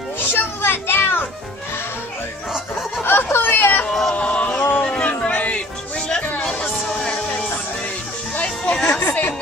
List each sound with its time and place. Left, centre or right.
0.3 s children playing: left
3.0 s chatter: left
4.1 s music: left
4.8 s a sound: left
7.0 s music: left
8.7 s music: centre